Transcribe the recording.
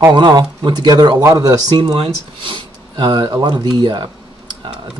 All in all, went together. A lot of the seam lines, a lot of the